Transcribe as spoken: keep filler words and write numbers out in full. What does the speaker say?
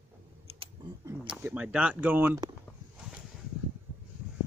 Get my dot going.